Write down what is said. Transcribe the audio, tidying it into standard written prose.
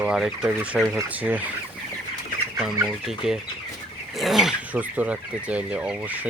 আরেকটা বিষয় হচ্ছে, আপনার মুরগিকে সুস্থ রাখতে চাইলে অবশ্যই।